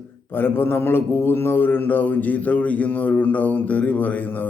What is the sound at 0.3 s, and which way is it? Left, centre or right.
Mantra, left.